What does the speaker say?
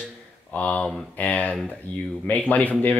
And you make money from Dave.